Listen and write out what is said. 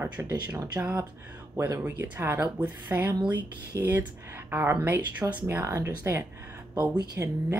Our traditional jobs, whether we get tied up with family, kids, our mates, trust me, I understand. But we can